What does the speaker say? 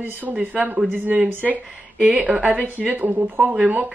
Des femmes au 19e siècle. Et avec Yvette, on comprend vraiment.